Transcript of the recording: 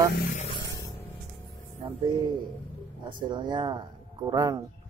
Nanti hasilnya kurang.